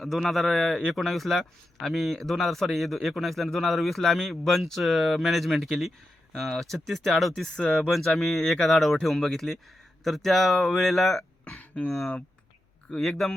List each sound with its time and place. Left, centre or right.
0.0 s a man's voice: centre
11.4 s a sound: centre
13.0 s a man's voice: centre